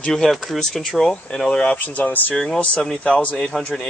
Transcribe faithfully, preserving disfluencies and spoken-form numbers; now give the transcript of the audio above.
You do have cruise control and other options on the steering wheel. seventy thousand eight hundred